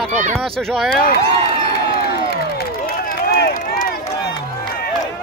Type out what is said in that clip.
A cobrança, Joel.